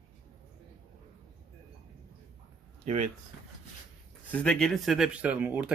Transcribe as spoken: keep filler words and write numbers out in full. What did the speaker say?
Evet. Siz de gelin, size de yapıştıralım. Uğur.